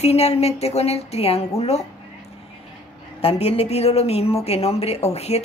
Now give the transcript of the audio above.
Finalmente con el triángulo también le pido lo mismo, que nombre objetos.